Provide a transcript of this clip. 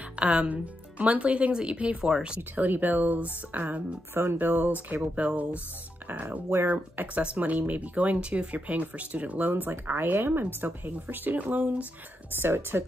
Monthly things that you pay for, utility bills, phone bills, cable bills, where excess money may be going to if you're paying for student loans like I am. I'm still paying for student loans. So it took